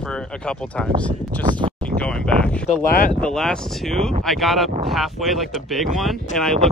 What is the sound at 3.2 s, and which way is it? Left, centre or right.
Speech, centre.